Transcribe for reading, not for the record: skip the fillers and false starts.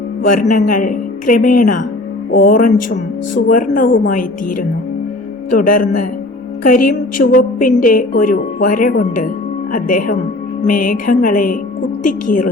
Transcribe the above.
വർണ്ണങ്ങൾ ക്രമേണ ഓറഞ്ചും സുവർണവുമായി തീരുന്നു. തുടർന്ന് കരിം ചുവപ്പിന്റെ ഒരു വര കൊണ്ട് അദ്ദേഹം മേഘങ്ങളെ കുത്തിക്കീറുന്നു.